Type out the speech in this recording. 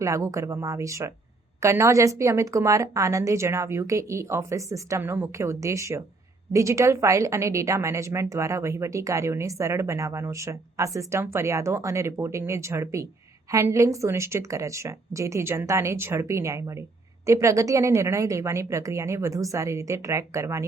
લાગુ કરવામાં આવી છે. કન્નૌજ એસપી અમિત કુમાર આનંદે જણાવ્યું કે ઈ ઓફિસ સિસ્ટમનો મુખ્ય ઉદ્દેશ્ય ડિજિટલ ફાઇલ અને ડેટા મેનેજમેન્ટ દ્વારા વહીવટી કાર્યોને સરળ બનાવવાનો છે. આ સિસ્ટમ ફરિયાદો અને રિપોર્ટિંગને ઝડપી હેન્ડલિંગ સુનિશ્ચિત કરે છે, જેથી જનતાને ઝડપી ન્યાય મળે. તે પ્રગતિ અને નિર્ણય લેવાની પ્રક્રિયાને વધુ સારી રીતે ટ્રેક કરવાની.